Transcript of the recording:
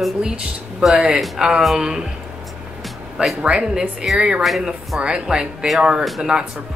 Bleached, but like right in this area, right in the front, like the knots are